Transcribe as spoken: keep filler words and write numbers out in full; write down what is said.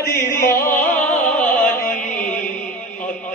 दी माली।